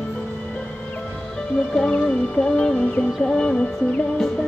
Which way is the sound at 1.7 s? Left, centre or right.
Centre.